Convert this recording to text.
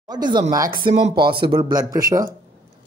What is the maximum possible blood pressure?